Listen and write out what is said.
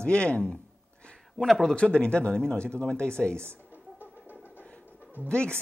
Bien. Una producción de Nintendo de 1996. Dixie.